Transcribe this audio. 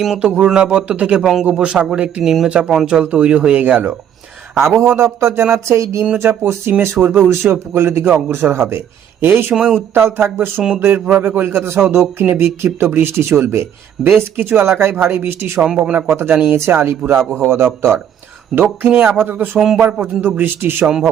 মতো ঘূর্ণাবর্ত থেকে বঙ্গোপসাগরে একটি নিম্নচাপ অঞ্চল তৈরি হয়ে গেল। আবহাওয়া দপ্তর জানাচ্ছে, এই নিম্নচাপ পশ্চিমে সরবে, উড়িষ্যা উপকূলের দিকে অগ্রসর হবে। এই সময় উত্তাল থাকবে সমুদ্রের প্রভাবে কলকাতা সহ দক্ষিণে বিক্ষিপ্ত বৃষ্টি চলবে। বেশ কিছু এলাকায় ভারী বৃষ্টির সম্ভাবনার কথা জানিয়েছে আলিপুর আবহাওয়া দপ্তর। দক্ষিণে আপাতত সোমবার পর্যন্ত বৃষ্টির সম্ভাবনা।